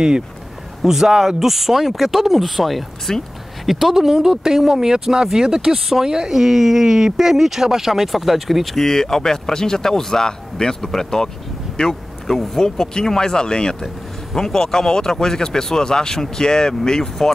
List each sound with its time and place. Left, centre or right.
0.8 s speech: centre
3.1 s speech: centre
3.6 s speech: centre
8.7 s speech: centre